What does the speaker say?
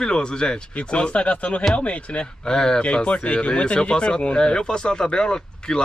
Maravilhoso, gente. E quanto está gastando realmente, né? É, que é importante, muita gente pergunta. Eu faço uma tabela que lá.